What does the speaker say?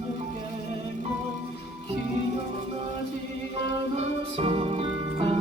기억나지 않아서.